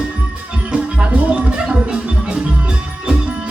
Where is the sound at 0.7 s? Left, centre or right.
Right.